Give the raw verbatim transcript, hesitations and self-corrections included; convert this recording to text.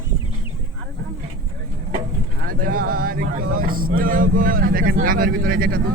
হাজার কষ্ট। দেখেন গ্রামের ভিতরে যেটা।